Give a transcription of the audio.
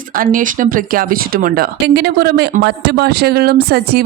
അന്വേഷണം പ്രഖ്യാപിച്ചിട്ടുമുണ്ട്. തെലുങ്കിന് പുറമെ മറ്റു ഭാഷകളിലും സജീവ.